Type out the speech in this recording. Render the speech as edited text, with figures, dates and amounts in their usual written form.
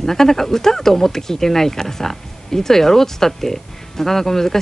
なかなか歌うと思って聞いてないからさ、実はやろうっつったってなかなか難